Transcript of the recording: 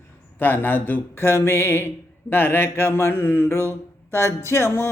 తన దుఃఖమే నరకమండ్రు తథ్యము.